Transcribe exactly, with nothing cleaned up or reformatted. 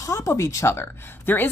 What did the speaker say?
Top of each other. There is